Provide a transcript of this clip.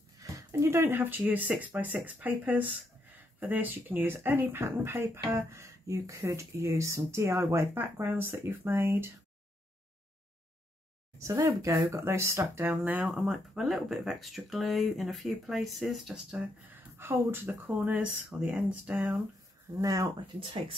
And you don't have to use 6x6 papers for this. You can use any pattern paper. You could use some DIY backgrounds that you've made. So there we go, we've got those stuck down now. I might put a little bit of extra glue in a few places just to hold the corners or the ends down. And now I can take